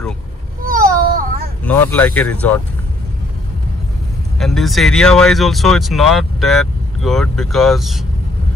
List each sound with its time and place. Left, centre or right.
0.7 s a sound: right
1.6 s speech: centre
4.4 s speech: centre